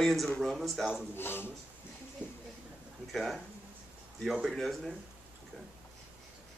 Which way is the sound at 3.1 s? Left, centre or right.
Centre.